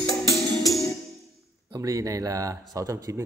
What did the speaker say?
Âm ly này là 690.